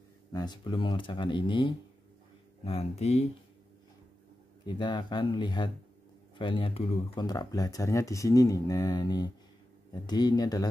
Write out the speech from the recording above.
Nah, sebelum mengerjakan ini, nanti kita akan lihat filenya dulu, kontrak belajarnya di sini nih. Nah, ini. Jadi ini adalah